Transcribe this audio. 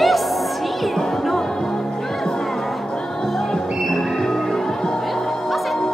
Hieno. Hyvä. Vasen.